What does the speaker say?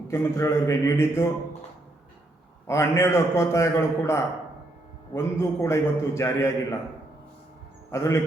ಮುಖ್ಯಮಂತ್ರಿಗಳವರಿಗೆ ನೀಡಿದ್ದು. ಆ 12 ಹಕ್ಕೊತ್ತಾಯಗಳು ಕೂಡ ಒಂದು ಕೂಡ ಇವತ್ತು ಜಾರಿಯಾಗಿಲ್ಲ. ಅದರಲ್ಲಿ.